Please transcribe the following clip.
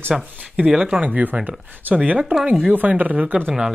இது electronic view finder. So இந்த electronic view finder இருக்கிறதுனால.